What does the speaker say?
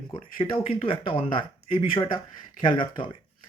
করে, সেটাও কিন্তু একটা অন্যায়। এই বিষয়টা খেয়াল রাখতে হবে।